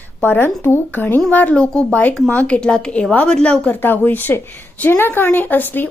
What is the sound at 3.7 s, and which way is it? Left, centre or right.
Speech, left.